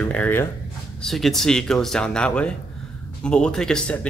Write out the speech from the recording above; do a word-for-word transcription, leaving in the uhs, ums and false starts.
Area. So you can see it goes down that way, but we'll take a step.